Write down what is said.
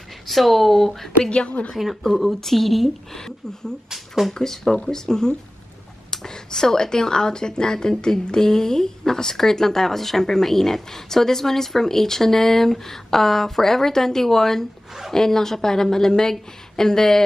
So, bigyan ko na kayo ng OOTD. Focus, focus. So, ito yung outfit natin today. Naka-skirt lang tayo kasi syempre mainit. So, this one is from H&M. Forever 21. Ayan lang siya para malamig. And then,